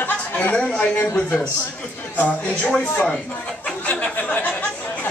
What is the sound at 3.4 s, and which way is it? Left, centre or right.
Chatter, centre.